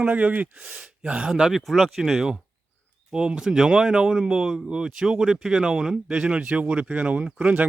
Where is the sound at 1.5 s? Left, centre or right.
Centre.